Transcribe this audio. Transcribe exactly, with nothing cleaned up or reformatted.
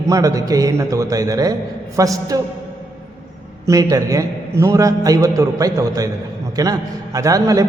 ಮಾಡೋದಕ್ಕೆ ಏನನ್ನ ತಗೋತಾ ಇದ್ದಾರೆ? ಫಸ್ಟು ಮೀಟರ್ಗೆ ನೂರ ಐವತ್ತು ರೂಪಾಯಿ ತಗೋತಾ ಇದ್ದಾರೆ, ಓಕೆನಾ? ಅದಾದಮೇಲೆ.